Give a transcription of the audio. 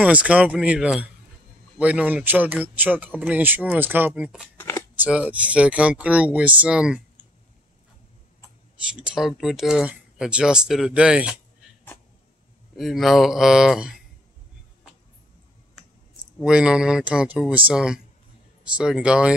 Company, waiting on the truck company, insurance company to come through with some. She talked with the adjuster today. You know, waiting on her to come through with some so I can go ahead.